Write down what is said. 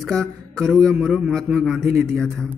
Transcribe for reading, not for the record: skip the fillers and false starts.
इसका करो या मरो महात्मा गांधी ने दिया था।